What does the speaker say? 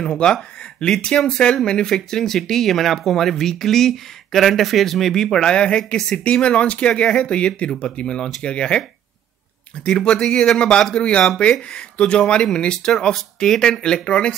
होगा। Lithium cell manufacturing city, ये मैंने आपको हमारे weekly current affairs में भी पढ़ाया है कि सिटी में लॉन्च किया गया है, तो ये तिरुपति में लॉन्च किया गया है। तिरुपति की अगर मैं बात करूं यहाँ पे, तो जो हमारी minister of state and electronics